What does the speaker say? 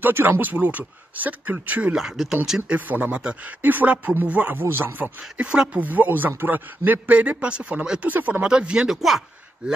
Toi, tu rembourses pour l'autre. Cette culture-là de tontine est fondamentale. Il faut la promouvoir à vos enfants. Il faut la promouvoir aux entourages. Ne perdez pas ce fondamental. Et tous ces fondamentaux viennent de quoi?